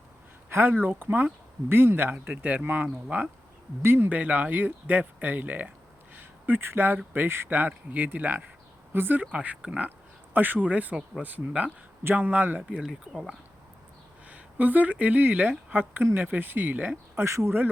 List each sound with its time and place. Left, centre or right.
0.5 s speech: right
4.1 s speech: right
9.3 s speech: right
12.8 s speech: centre
14.3 s speech: right
17.2 s speech: right